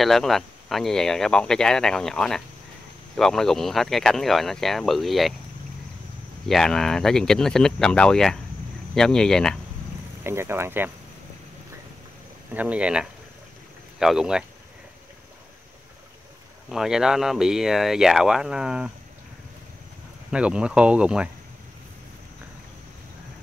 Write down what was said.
Sẽ lớn lên. Nó như vậy là cái bông, cái trái nó đang còn nhỏ nè, cái bông nó rụng hết cái cánh rồi nó sẽ bự như vậy, và tới chừng chín nó sẽ nứt làm đôi ra, giống như vậy nè. Em cho các bạn xem, giống như vậy nè, rồi rụng rồi. Mà cái đó nó bị già quá, nó rụng, nó khô rụng rồi.